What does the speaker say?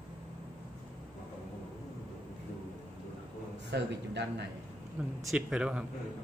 Service อยู่ด้านใน มันชิดไปแล้วครับ